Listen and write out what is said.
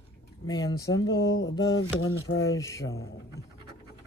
Man symbol above to win the prize shown.